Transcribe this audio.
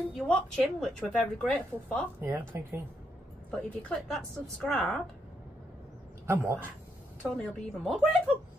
You're watching, which we're very grateful for. Yeah, thank you. But if you click that subscribe and watch, Tony will be even more grateful.